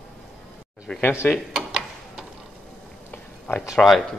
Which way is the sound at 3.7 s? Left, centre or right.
Centre.